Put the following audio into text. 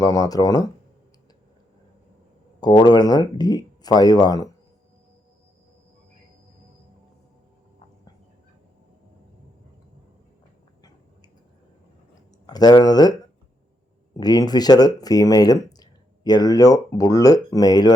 മാത്രമാണ്. കോഡ് വരുന്നത് D5 ആണ്. അടുത്ത വരുന്നത് ഗ്രീൻ ഫിഷർ ഫീമെയിലും യെല്ലോ ബുള്ള് മെയിലും.